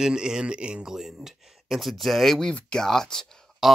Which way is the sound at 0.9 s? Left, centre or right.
Centre.